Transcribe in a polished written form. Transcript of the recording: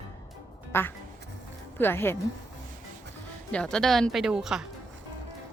ปะ เผื่อเห็น เดี๋ยวจะเดินไปดูค่ะ